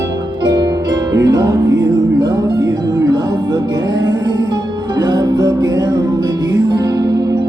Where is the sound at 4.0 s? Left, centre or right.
Right.